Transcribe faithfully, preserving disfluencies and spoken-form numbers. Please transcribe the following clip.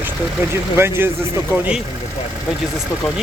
To będzie, będzie ze sto koni? Będzie ze sto koni?